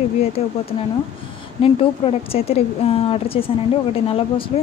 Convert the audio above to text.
Review అయితే ఇవ్వబోతున్నాను. నేను 2 ప్రోడక్ట్స్ అయితే ఆర్డర్ చేశానండి. ఒకటి నల్లబోసలు,